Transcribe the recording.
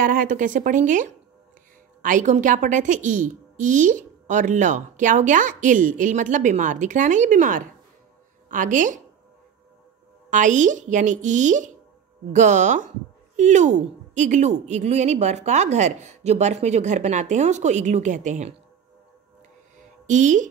आ रहा है तो कैसे पढ़ेंगे? आई को हम क्या पढ़ रहे थे? ई, ई और ल क्या हो गया? इल। इल मतलब बीमार, दिख रहा है ना ये बीमार। आगे आई यानी ई, ग, लू, इग्लू। इग्लू यानी बर्फ का घर, जो बर्फ में जो घर बनाते हैं उसको इग्लू कहते हैं। ई।